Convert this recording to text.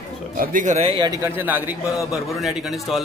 अगदी खरं आहे. या ठिकाणचे नागरिक भरभरून या ठिकाणी स्टॉल.